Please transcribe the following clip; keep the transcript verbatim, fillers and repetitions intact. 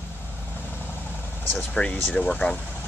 So it's pretty easy to work on.